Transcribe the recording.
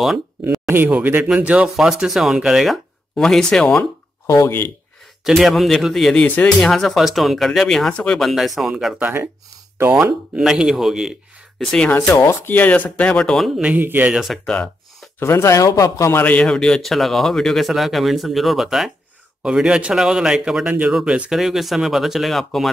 On नहीं होगी। That mean जो फर्स्ट से ऑन करेगा वहीं से ऑन होगी। चलिए अब हम देख लेते हैं, यदि इसे यहाँ से फर्स्ट ऑन कर दिया, अब यहाँ से कोई बंदा इसे ऑन करता है तो ऑन नहीं होगी। इसे यहाँ से ऑफ किया जा सकता है बट ऑन नहीं किया जा सकता। तो friends I hope आपको हमारा यह वीडियो अच्छा लगा हो। वीडियो कैसा लगा कमेंट्स में जरूर बताएं, और वीडियो अच्छा लगा हो तो लाइक का बटन जरूर प्रेस करें, क्योंकि इससे हमें पता चलेगा आपको हमारा।